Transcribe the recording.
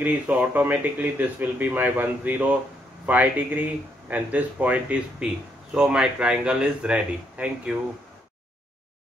So automatically this will be my 105 degree and this point is P. So my triangle is ready. Thank you.